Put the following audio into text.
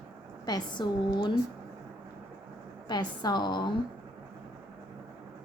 80 82